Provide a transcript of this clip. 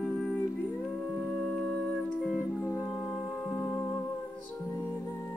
Beauty grows with.